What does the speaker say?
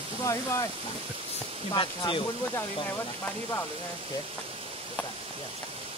พี่บอยพี่บอย ฝากถามคุณว่าจะเอายังไงว่ามาที่เปล่าหรือไง โอเค.